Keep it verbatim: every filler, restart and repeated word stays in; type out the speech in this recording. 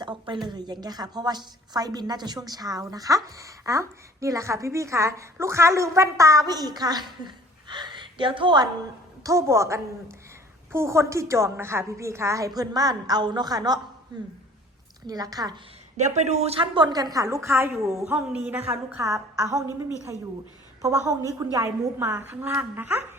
จะออกไปเลยอย่างเงี้ยค่ะ เพราะว่า flight บินน่าจะช่วงเช้านะคะเอ้านี่แหละค่ะพี่ๆค่ะ ลูกค้าลืมแว่นตาไว้อีกค่ะ เดี๋ยวโทรอันโทรบอกอันผู้คนที่จองนะคะ พี่ๆคะให้เพิ่นม่านเอาเนาะค่ะเนาะอืมนี่แหละค่ะ เดี๋ยวไปดูชั้นบนกันค่ะ ลูกค้าอยู่ห้องนี้นะคะ ลูกค้าอ่ะห้องนี้ไม่มีใครอยู่ เพราะว่าห้องนี้คุณยาย move มาข้างล่างนะคะ